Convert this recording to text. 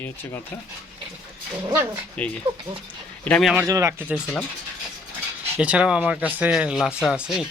এই হচ্ছে কথা। এই যে এটা আমি আমার জন্য রাখতে চাইছিলাম। এছাড়াও আমার কাছে লাসা আছে।